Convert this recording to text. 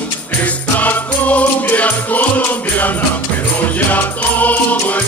Esta cumbia colombiana, pero ya todo.